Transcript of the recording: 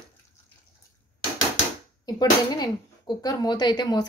ఇప్పుడు దీన్ని నేను కుక్కర్ మూత అయితే.